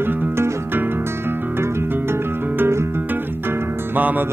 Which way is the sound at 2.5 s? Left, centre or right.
Right.